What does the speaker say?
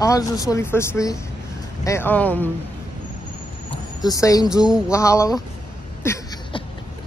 121st Street and the same dude Wahala.